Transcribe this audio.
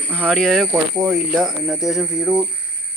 ഹാർഡിയായ കുഴപ്പമില്ല. പിന്നെ അത്യാവശ്യം ഫീഡ്.